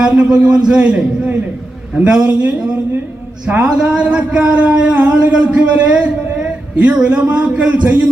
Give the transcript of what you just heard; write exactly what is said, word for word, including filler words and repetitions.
കാരണം ഇപ്പൊ ഇങ്ങ് മനസ്സിലായില്ലേ? എന്താ പറഞ്ഞ്? സാധാരണക്കാരായ ആളുകൾക്ക് വരെ ഈ ഉലമാക്കൾ ചെയ്യുന്ന.